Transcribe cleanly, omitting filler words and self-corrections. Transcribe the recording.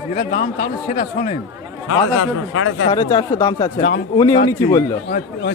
যেটা দাম তাহলে সেটা শোনেন। 450 দাম চাচ্ছেন। উনি কি বললো?